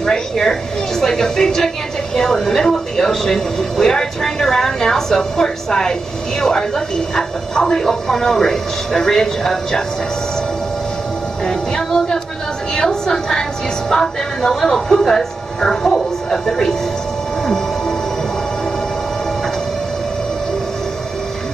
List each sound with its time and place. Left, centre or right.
0.0 s a woman's voice: centre
11.4 s a woman's voice: left